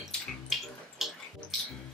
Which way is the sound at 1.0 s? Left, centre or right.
Centre.